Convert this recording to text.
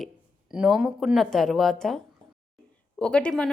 నోముకున్న తర్వాత ఒకటి మనం.